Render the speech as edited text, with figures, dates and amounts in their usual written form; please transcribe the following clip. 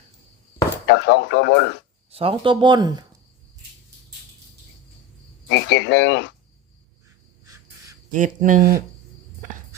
จับสองตัวบน สองตัวบน มี71 71